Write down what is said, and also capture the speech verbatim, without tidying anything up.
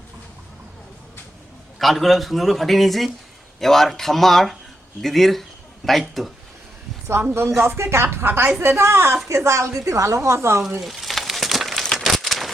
কাঠগুলো সুন্দর করে ফাটিয়ে নিয়েছি। এবার ঠাম্মার দিদির দায়িত্ব। চন্দন আজকে কাঠ ফাটাইছে না, আজকে জাল দিতে ভালো মজা হবে।